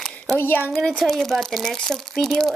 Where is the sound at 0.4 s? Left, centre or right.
Left.